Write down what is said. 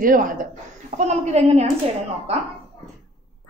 മെറ്റീരിയലുമാണിത്. അപ്പോൾ നമുക്കിത് എങ്ങനെയാണ് ചെയ്യണമെന്ന് നോക്കാം.